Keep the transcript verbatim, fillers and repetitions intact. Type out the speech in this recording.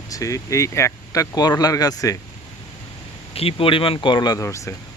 এই একটা করলার গাছে কি পরিমাণ করলা ধরছে।